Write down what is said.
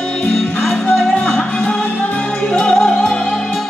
가져야 하나요?